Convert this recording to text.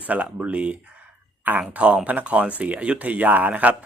สระบุรี อ่างทองพระนครศรีอยุธยานะครับ